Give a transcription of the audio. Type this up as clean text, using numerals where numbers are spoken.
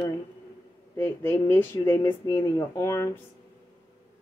They miss you. They miss being in your arms.